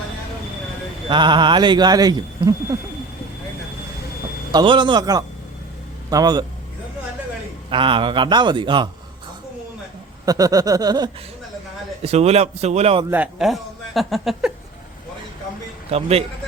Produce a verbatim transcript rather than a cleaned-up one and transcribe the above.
ആ, ആലോചിക്കും ആലോചിക്കും. അതുപോലെ ഒന്ന് വെക്കണം നമുക്ക്. ആ, കണ്ടാ മതി. ആ, ശൂലം ശൂലം ഒന്ന്. ഏ? കമ്പി.